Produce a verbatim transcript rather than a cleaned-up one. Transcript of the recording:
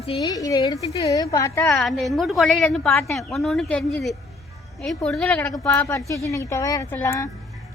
இதை எடுத்துட்டு பார்த்தா அந்த எங்கள் வீட்டு கொல்லையிலேருந்து பார்த்தேன், ஒன்று ஒன்று தெரிஞ்சுது. ஏய், பொடுதலை கிடக்குப்பா, பறிச்சு வச்சு இன்னைக்கு துவைய அரைச்சிடலாம்.